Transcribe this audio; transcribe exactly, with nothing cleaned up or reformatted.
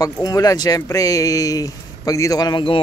Pag umulan, syempre, pag dito ka naman gumawa.